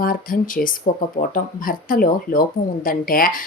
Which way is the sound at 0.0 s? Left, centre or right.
Left.